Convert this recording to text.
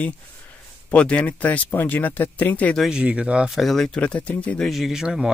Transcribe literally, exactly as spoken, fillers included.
Podendo estar expandindo até trinta e dois gigas. Ela faz a leitura até trinta e dois gigas de memória.